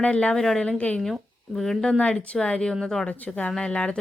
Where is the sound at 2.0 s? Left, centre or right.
Left.